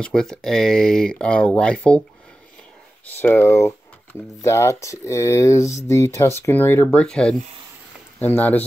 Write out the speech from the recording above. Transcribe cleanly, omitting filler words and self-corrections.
With a rifle. So that is the Tusken Raider Brickhead, and that is